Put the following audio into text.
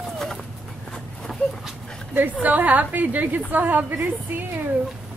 They're so happy. Jake is so happy to see you.